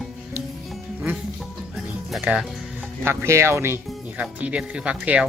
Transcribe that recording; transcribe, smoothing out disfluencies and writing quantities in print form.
อันนี้แล้วก็ผักแพรวนี่ นี่ครับ ทีเด็ดคือผักแพรว